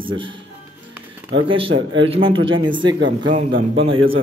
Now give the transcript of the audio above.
Arkadaşlar, Ercüment Hocam Instagram kanalından bana yazan